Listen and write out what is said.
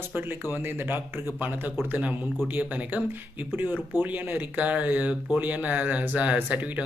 ஹாஸ்பிட்டலுக்கு வந்து இந்த டாக்டருக்கு பணத்தை கொடுத்து நான் முன்கூட்டியே பண்ணிக்க இப்படி ஒரு போலியான சர்டிஃபிகேட்.